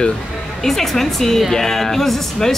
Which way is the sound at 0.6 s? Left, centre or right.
Centre.